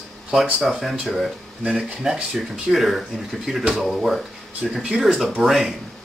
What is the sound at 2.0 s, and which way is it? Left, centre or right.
Speech, centre.